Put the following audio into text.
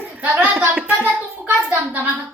सगळा जमता तर तुमकाच जमता, माका.